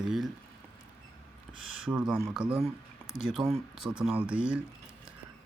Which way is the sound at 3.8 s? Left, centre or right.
Centre.